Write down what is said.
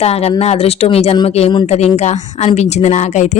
కన్నా అదృష్టం ఈ జన్మకి ఏముంటుంది ఇంకా అనిపించింది నాకైతే.